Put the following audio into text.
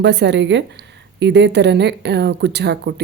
ಸ್ಯಾರಿಗೆ ಇದೇ ಥರನೇ ಕುಚ್ಚು ಹಾಕ್ಕೊಟ್ಟಿದ್ದೀನಿ.